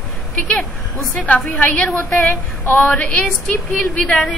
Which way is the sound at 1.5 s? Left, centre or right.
Left.